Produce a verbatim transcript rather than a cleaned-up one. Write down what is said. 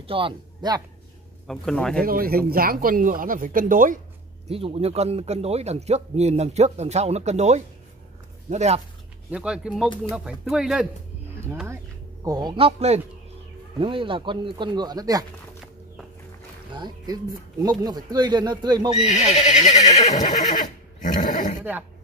Tròn đẹp. Đấy, thế Ông cứ nói hết đi là ông thôi, hình dáng con ngựa nó phải cân đối. Thí dụ như con cân đối đằng trước, nhìn đằng trước đằng sau nó cân đối, nó đẹp. Nhưng coi cái mông nó phải tươi lên. Đấy, cổ ngóc lên, nó mới là con con ngựa nó đẹp. Đấy, cái mông nó phải tươi lên, nó tươi mông như thế này thì nó con ngựa nó đẹp.